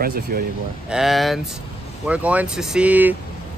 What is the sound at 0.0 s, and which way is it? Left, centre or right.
Speech, right.